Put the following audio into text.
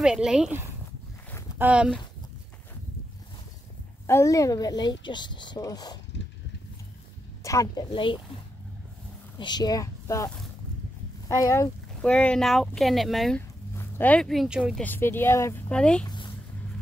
Bit late. A little bit late, just a sort of tad bit late this year, but hey-oh, we're in out getting it mown. I hope you enjoyed this video, everybody.